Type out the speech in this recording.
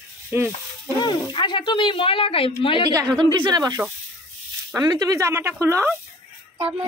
আচ্ছা তুমি ময়লা গাই ময়লা। এদিকে আসো, তুমি পিছনে বসো। মাম্মি তুমি জামাটা খুলো।